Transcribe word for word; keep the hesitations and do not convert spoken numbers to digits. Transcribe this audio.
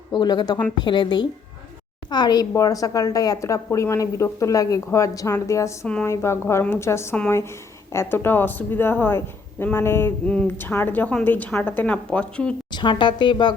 ওগুলোকে তখন ফেলে দিই। আর এই বর্ষাকালটায় এতটা পরিমাণে বিরক্ত লাগে, ঘর ঝাঁট দেওয়ার সময় বা ঘর মোছার সময় এতটা অসুবিধা হয়, মানে ঝাঁট যখন দিই ঝাঁটাতে না প্রচুর ঝাঁটাতে বা।